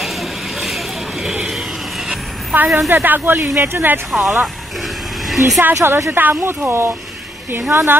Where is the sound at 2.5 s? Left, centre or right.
Right.